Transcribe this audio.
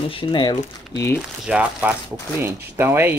No chinelo e já passo pro cliente. Então é